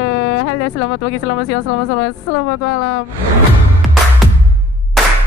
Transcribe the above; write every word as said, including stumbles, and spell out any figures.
Halo, selamat pagi, selamat siang, selamat sore, selamat malam.